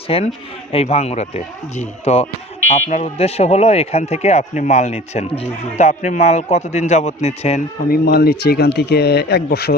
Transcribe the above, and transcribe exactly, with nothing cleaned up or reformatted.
এই ভাঙ্গুড়াতে। জি। তো আপনার উদ্দেশ্য হলো এখান থেকে আপনি মাল নিচ্ছেন। জি জি। তো আপনি মাল কতদিন যাবত নিচ্ছেন? আমি মাল নিচ্ছি এখান থেকে এক বছর।